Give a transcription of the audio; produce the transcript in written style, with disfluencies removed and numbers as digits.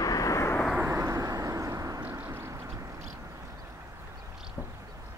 (no speech)